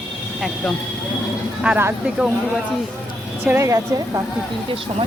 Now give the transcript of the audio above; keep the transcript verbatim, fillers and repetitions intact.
একদম। আর আজ থেকে অম্বুবাচী ছেড়ে গেছে রাত্রি তিনটের সময়।